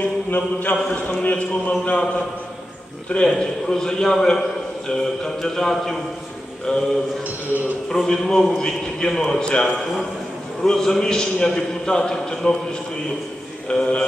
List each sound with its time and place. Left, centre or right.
0.0 s mantra: left
1.2 s speech: left
3.3 s a man's voice: centre
7.2 s a man's voice: right
8.1 s a man's voice: centre
13.7 s speech: left